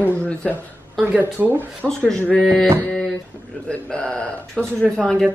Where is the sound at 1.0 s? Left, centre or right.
Right.